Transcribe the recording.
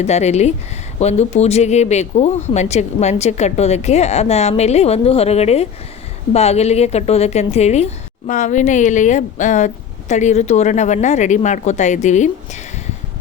ಇದ್ದಾರೆ ಇಲ್ಲಿ. ಒಂದು ಪೂಜೆಗೆ ಬೇಕು ಮಂಚೆ ಕಟ್ಟೋದಕ್ಕೆ, ಅದು ಆಮೇಲೆ ಒಂದು ಹೊರಗಡೆ ಬಾಗಿಲಿಗೆ ಕಟ್ಟೋದಕ್ಕೆ ಅಂಥೇಳಿ ಮಾವಿನ ಎಲೆಯ ತಳಿರು ತೋರಣವನ್ನು ರೆಡಿ ಮಾಡ್ಕೋತಾ ಇದ್ದೀವಿ.